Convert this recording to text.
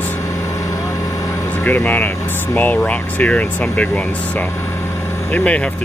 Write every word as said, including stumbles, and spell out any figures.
There's a good amount of small rocks here and some big ones, so they may have to